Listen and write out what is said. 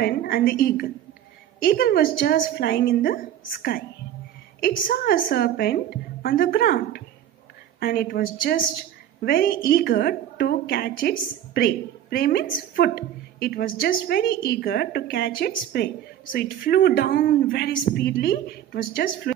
And the eagle. Eagle was just flying in the sky. It saw a serpent on the ground and it was just very eager to catch its prey. Prey means food. It was just very eager to catch its prey. So it flew down very speedily. It was just flew.